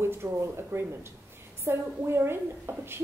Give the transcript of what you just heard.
Withdrawal agreement. So we are in a peculiar